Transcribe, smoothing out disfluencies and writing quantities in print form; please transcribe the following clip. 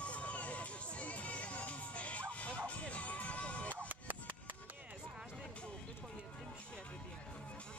Nie, z każdej grupy po jednym psie wybieram.